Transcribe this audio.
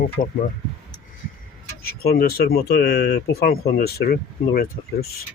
Korkma. Şu kondansatör motor, bu fan kondansatörü. Bunu buraya takıyoruz.